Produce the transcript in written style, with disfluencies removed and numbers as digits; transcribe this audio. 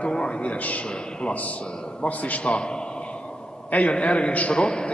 A híres olasz basszista. Eljön Erwin Schrott.